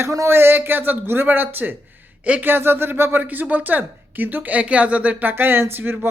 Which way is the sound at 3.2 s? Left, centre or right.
Right.